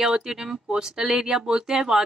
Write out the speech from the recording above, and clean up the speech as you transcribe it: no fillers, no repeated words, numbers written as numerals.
होती है उन्हें हम कोस्टल एरिया बोलते हैं। वहाँ।